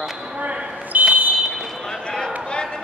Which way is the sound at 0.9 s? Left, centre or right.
Right.